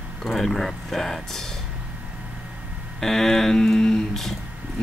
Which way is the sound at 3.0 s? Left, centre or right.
Centre.